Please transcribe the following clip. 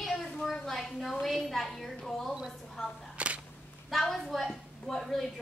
It was more of like knowing that your goal was to help them. That was what really